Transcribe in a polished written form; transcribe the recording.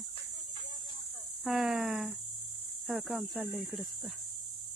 हा हा, काम चाललंय इकडे सुद्धा.